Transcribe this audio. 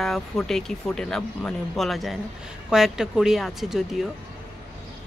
ফোটে কি ফোটে না মানে বলা যায় না, কয়েকটা কড়ি আছে যদিও।